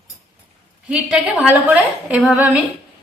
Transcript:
ক্ষীরটাকে ভালো করে এভাবে আমি